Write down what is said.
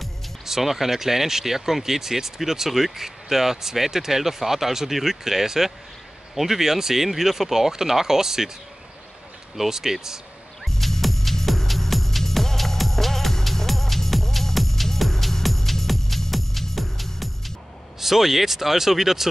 So, nach einer kleinen Stärkung geht's jetzt wieder zurück. Der zweite Teil der Fahrt, also die Rückreise. Und wir werden sehen, wie der Verbrauch danach aussieht. Los geht's! So, jetzt also wieder zurück.